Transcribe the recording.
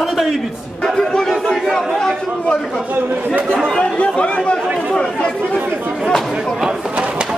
Da iyi bilsin. Bütün polisliğini yapın, açın bu barikatı. Sayın Başkanım, yetkili sesinizi açın.